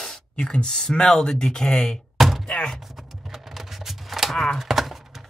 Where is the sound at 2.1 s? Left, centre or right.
Centre.